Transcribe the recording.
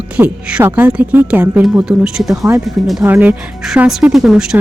সকাল থেকেই ক্যাম্পের মধ্যে অনুষ্ঠিত হয় বিভিন্ন ধরনের সাংস্কৃতিক অনুষ্ঠান।